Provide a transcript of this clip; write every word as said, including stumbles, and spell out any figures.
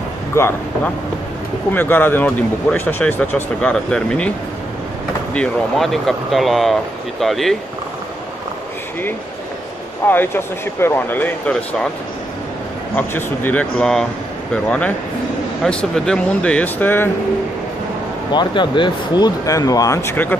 Gara, da? Cum e gara de nord din București, așa este această gară Termini din Roma, din capitala Italiei. Și a, aici sunt și peroanele, interesant. Accesul direct la peroane. Hai să vedem unde este partea de food and lunch. Cred că